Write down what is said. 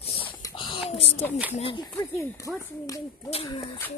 Oh, my stomach, man. He freaking punched me and then threw me on the floor.